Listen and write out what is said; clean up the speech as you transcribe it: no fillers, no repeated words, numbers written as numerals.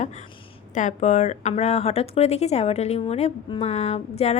তারপর আমরা হঠাৎ করে দেখি চাপাটালি মোড়ে যারা।